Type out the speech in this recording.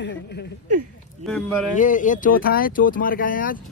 Member है। ये चौथा है, चौथ मार का है आज।